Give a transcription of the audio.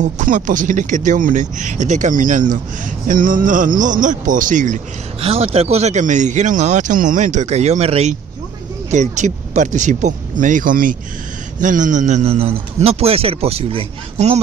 ¿Cómo es posible que este hombre esté caminando? No, no, no, no es posible. Ah, otra cosa que me dijeron hace un momento, que yo me reí, que el Chip participó, me dijo a mí, no, no, no, no, no, no, no, no puede ser posible. Un hombre